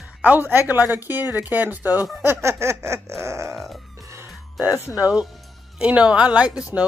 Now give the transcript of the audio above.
I was acting like a kid at a candy store. That snow. You know, I like the snow.